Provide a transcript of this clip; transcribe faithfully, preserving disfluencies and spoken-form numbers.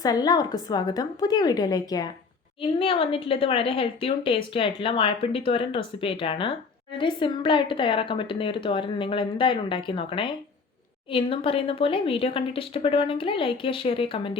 എല്ലാവർക്കും സ്വാഗതം പുതിയ വീഡിയോയിലേക്ക്. ഇന്ന് ഞാൻ വന്നിട്ടുള്ളത് വളരെ ഹെൽത്തിയും ടേസ്റ്റി ആയിട്ടുള്ള വാഴപ്പിണ്ടി തോരൻ റെസിപ്പി ആയിട്ടാണ്. വളരെ സിമ്പിളായിട്ട് തയ്യാറാക്കാൻ പറ്റുന്ന ഈ ഒരു തോരൻ നിങ്ങൾ എന്തായാലും ഉണ്ടാക്കി നോക്കണേ. എന്നും പറയുന്ന പോലെ വീഡിയോ കണ്ടിട്ട് ഇഷ്ടപ്പെടുവാണെങ്കിൽ ലൈക്ക് ചെയ്യുക, ഷെയർ ചെയ്യുക, കമൻറ്റ്.